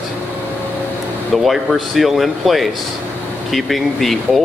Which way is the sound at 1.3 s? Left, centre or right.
Centre.